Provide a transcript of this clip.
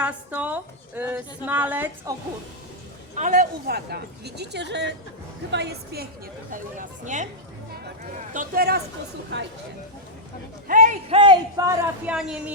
Ciasto, smalec, ogórki. Ale uwaga, widzicie, że chyba jest pięknie tutaj u nas, nie? To teraz posłuchajcie. Hej, hej, parafianie.